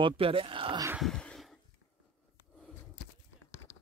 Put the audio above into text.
बहुत प्यारे।